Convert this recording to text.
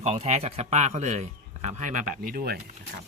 ของแท้จาก Kappa เขาเลยนะครับให้มาแบบนี้ด้วยนะครับ